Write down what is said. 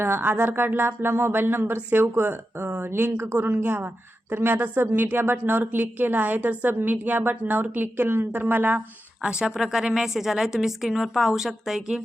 आधार कार्डला आपला mobile number link करून घ्यावा. तर मी आता सबमिट या बटनावर क्लिक केलं आहे. तर सबमिट या बटनावर क्लिक केल्यानंतर मला अशा प्रकारे मेसेज आला आहे. तुम्ही स्क्रीनवर पाहू शकताय की.